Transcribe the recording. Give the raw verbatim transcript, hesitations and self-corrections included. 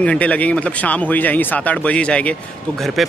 घंटे लगेंगे, मतलब शाम हो ही जाएंगी, सात आठ बजे जाएंगे। तो घर पे।